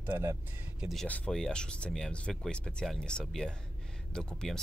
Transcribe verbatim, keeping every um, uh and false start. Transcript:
Fotele. Kiedyś ja swojej A sześć miałem zwykłej, specjalnie sobie dokupiłem.